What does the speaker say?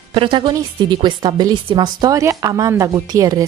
Protagonisti di questa bellissima storia Amanda Gutierrez